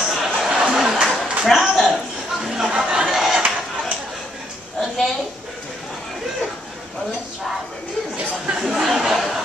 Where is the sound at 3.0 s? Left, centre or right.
Centre.